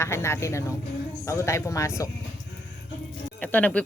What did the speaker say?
Natin ano, bago tayo pumasok. Ito, nagpi